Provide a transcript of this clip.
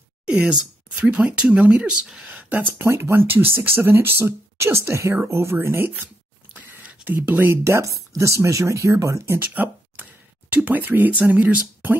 is 3.2 millimeters. That's 0.126 of an inch, so just a hair over an eighth. The blade depth, this measurement here, about an inch up, 2.38 centimeters,